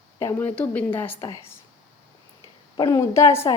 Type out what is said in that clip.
त्यामुळे तू बिनधास्त आहेस. पण मुद्दा असा.